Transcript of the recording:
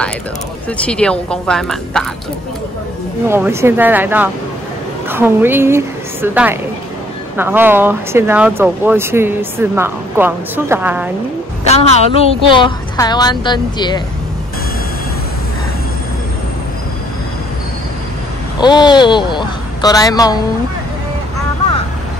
来的，是7.5公分，还蛮大的。因为我们现在来到统一时代，然后现在要走过去世贸逛书展，刚好路过台湾灯节。哦，哆啦 A 梦。